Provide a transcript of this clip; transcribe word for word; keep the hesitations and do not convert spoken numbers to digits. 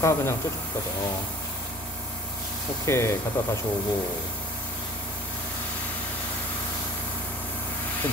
가, 그냥 저쪽 가서. 어. 오케이. 갔다 다시 오고. 좀.